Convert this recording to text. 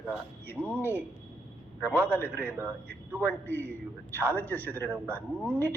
ఎన్ని ప్రమాదాలు ఎదురైనా, ఎటువంటి ఛాలెంజెస్ ఎదురైనా కూడా అన్నిటి.